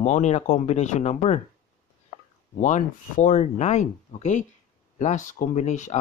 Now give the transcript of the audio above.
Mao ni na combination number 149. Okay? Last combination.